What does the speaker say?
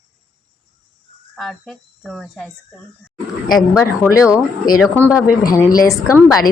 Perfect জমেছে আইসক্রিমটা। একবার হলেও এরকমভাবে vanilla ice cream বাড়ি।